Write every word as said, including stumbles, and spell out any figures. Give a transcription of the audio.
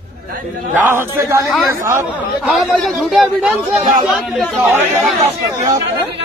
क्या हक से गाली दी है साहब? आप ऐसे झूठे एविडेंस है। क्या और क्या करते हैं आप?